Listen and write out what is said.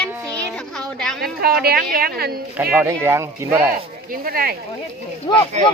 สีถ้าเขาดัง มันเขาแดงแดงนั่น คันเขาแดงๆกินบ่ได้ กินบ่ได้ ลวก